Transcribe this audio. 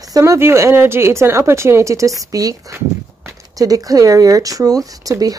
Some of you energy, it's an opportunity to speak, to declare your truth, to be